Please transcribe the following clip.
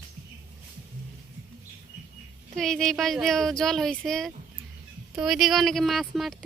তো এই যে এই পাশ দিয়েও জল হয়েছে, তো ওইদিকে অনেকে মাছ মারতে।